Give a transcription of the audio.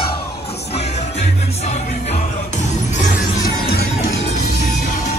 'Cause way down deep inside we've got a.